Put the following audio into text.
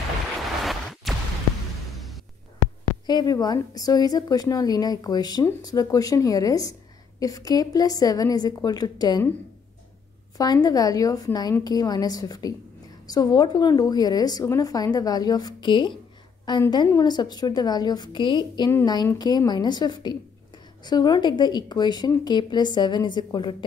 Hey everyone, so here's a question on linear equation. So the question here is, if k plus 7 is equal to 10, find the value of 9k minus 50. So what we're going to do here is, we're going to find the value of k and then we're going to substitute the value of k in 9k minus 50. So we're going to take the equation k plus 7 is equal to